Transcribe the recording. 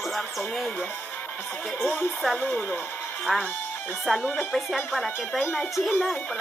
Hablar con ella. Así que un saludo. El saludo especial para que está en la China y para